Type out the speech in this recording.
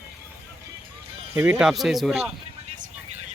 Heavy top size ಹೋರಿ.